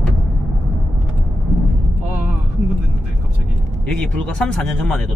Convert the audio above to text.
아, 흥분됐는데 갑자기. 여기 불과 3, 4년 전만 해도.